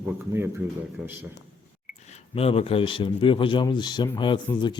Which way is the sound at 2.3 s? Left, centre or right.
Left.